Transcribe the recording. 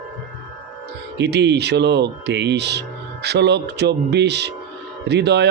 ইতি শ্লোক 23। শ্লোক 24। হৃদয়।